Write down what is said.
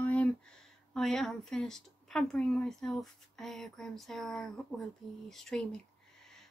Time I am finished pampering myself, Graham Sarah will be streaming.